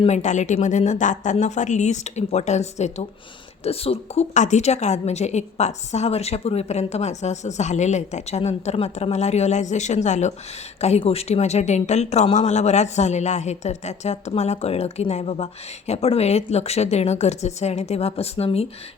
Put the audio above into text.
मेंटॅलिटीमध्ये ना दातांना फार least importance देतो. तर खूप आधीच्या काळात, म्हणजे एक 5-6 वर्षापूर्वीपर्यंत माझं असं झालेलं आहे. त्याच्यानंतर मात्र मला रिअलायझेशन झालं काही गोष्टी, माझ्या डेंटल ट्रॉमा मला बराच झालेला आहे. तर त्याच्यात मला कळलं की नाही बाबा, हे आपण वेळेत लक्ष देणं गरजेचं आहे. आणि तेव्हापासून मी.